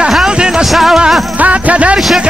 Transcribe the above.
هەڵدی لە ساوە هاتە دەرشک.